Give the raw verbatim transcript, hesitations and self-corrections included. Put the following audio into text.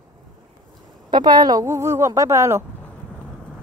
拜拜了，呜呜，我拜拜了。